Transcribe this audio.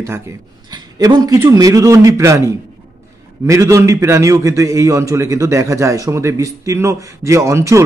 থাকে। এবং কিছু মেরুদণ্ডী প্রাণীও কিন্তু এই অঞ্চলে কিন্তু দেখা যায়। সমুদ্রের বিস্তীর্ণ যে অঞ্চল।